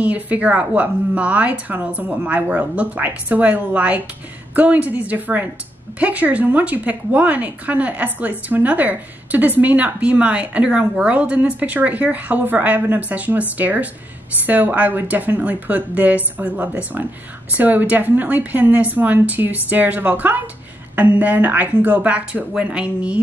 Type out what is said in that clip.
To figure out what my tunnels and what my world look like. So I like going to these different pictures, and once you pick one, it kind of escalates to another. So this may not be my underground world in this picture right here. However, I have an obsession with stairs, so I would definitely put this, oh, I love this one. So I would definitely pin this one to stairs of all kind, and then I can go back to it when I need.